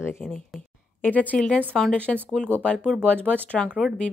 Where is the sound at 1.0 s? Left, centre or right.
Left.